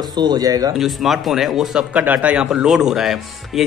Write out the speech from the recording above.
Show हो जाएगा। जो स्मार्टफोन है वो सबका डाटा यहाँ पर लोड हो रहा है। ये।